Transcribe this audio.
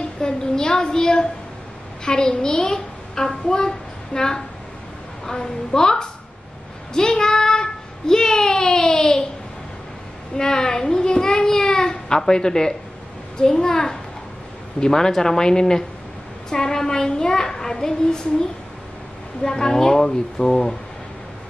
Ke dunia Ozil. Hari ini aku nak unbox Jenga. Yeay! Nah, ini Jenganya. Apa itu, Dek? Jenga. Gimana cara maininnya? Cara mainnya ada di sini belakangnya. Oh, gitu.